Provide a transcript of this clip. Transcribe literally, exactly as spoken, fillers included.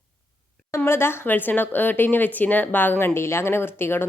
നമ്മളിതാ വെളിച്ചെണ്ണ ടിന്ന് വെച്ചിന് ഭാഗം കണ്ടില്ല, അങ്ങനെ വൃത്തികേടൊന്നും.